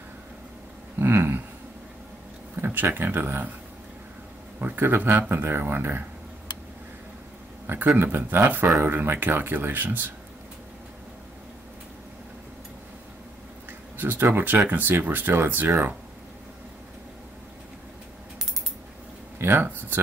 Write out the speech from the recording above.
I'm gonna check into that. What could have happened there, I wonder? I couldn't have been that far out in my calculations. Let's just double check and see if we're still at zero. Yeah, it's